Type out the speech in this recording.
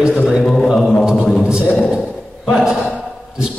The label of multiply disabled. But despite